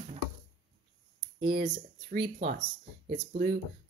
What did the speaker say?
is 3 plus. It's blue.